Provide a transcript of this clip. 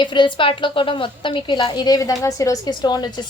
ఈ ఫ్రిల్స్ పార్ట్లో కూడా మొత్తం మీకు ఇలా ఇదే విధంగా స్వరోస్కి స్టోన్ వచ్చేసి.